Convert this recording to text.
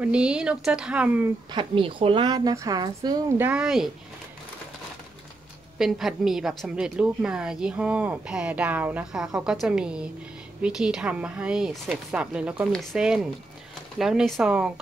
วันนี้นกจะทำผัดหมี่โคราชนะคะ ซึ่งได้ เป็นผัดหมี่แบบสำเร็จรูปมายี่ห้อแพรดาวนะคะ เขาก็จะมี วิธีทำมาให้เสร็จสับเลย แล้วก็มีเส้น แล้วในซอง